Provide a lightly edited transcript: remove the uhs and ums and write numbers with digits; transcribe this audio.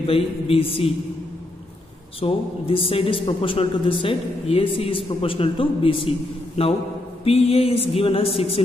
By BC. So this side is proportional to this side, AC is proportional to BC. Now PA is given as 6.